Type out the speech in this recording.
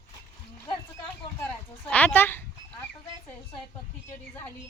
घरचं काम कोण करायचं? आता? आता जायचंय, स्वयंपाक खिचडी झाली.